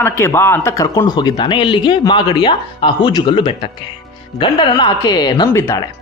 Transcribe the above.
ಬಾ ಅಂತ ಕರ್ಕೊಂಡು ಹೋಗಿದ್ದಾನೆ. ಎಲ್ಲಿಗೆ? ಮಾಗಡಿಯ ಆ ಹೂಜುಗಲ್ಲು ಬೆಟ್ಟಕ್ಕೆ. ಗಂಡನನ್ನ ಆಕೆ ನಂಬಿದ್ದಾಳೆ.